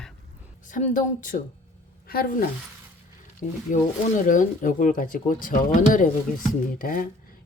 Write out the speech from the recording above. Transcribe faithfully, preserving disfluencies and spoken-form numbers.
삼동추 하루나. 요 오늘은 요걸 가지고 전을 해 보겠습니다.